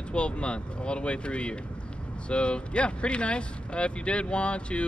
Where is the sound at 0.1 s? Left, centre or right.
Left.